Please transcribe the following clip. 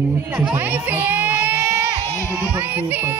เฉยๆ ไม่ฟรี อันนี้คือทุกคนคือเปิด